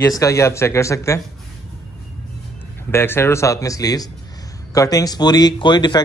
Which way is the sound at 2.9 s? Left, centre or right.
Left.